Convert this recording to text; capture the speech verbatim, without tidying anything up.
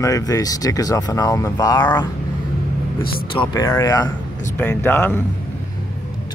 Move these stickers off an old Navara. This top area has been done.